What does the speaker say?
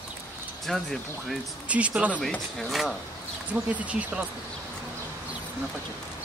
这样子也不可以， 15%。真的没钱了。 Zi-mă că este 15% în afacere.